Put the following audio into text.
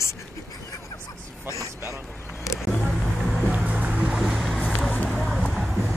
She fucking spat on her.